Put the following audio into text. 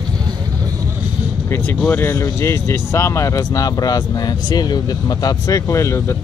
Категория людей здесь самая разнообразная. Все любят мотоциклы, любят